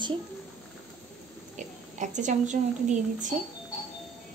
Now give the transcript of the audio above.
1 চা চামচের মতো দিয়ে দিচ্ছি।